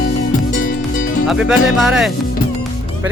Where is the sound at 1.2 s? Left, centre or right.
Centre.